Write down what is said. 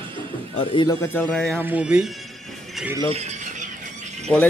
और ये लोग का चल रहा है यहाँ मूवी। ये लोग कॉलेज।